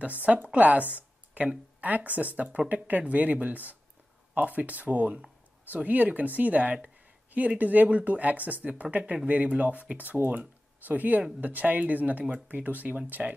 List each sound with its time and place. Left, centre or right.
0.0 s a woman's voice: right